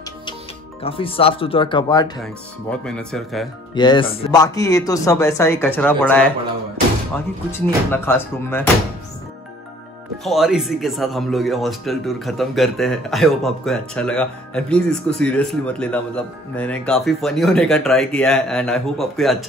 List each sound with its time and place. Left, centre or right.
0.8 s speech: centre
2.7 s speech: centre
3.7 s speech: centre
7.5 s speech: centre
10.2 s speech: centre